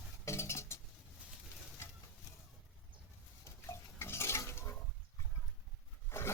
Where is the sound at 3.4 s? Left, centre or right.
Left.